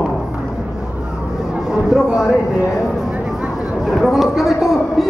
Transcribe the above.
Non trova la rete, prova lo scavetto.